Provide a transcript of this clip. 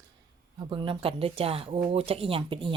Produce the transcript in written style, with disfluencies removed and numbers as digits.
มาเบิ่งนำกันเด้อจ้า โอ้ จักอีหยังเป็นอีหยัง